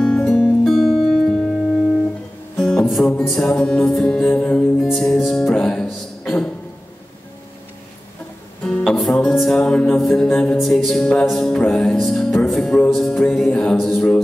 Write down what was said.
I'm from a town nothing ever really takes surprise. I'm from a town where nothing ever takes you by surprise. Perfect rows of pretty houses, rows.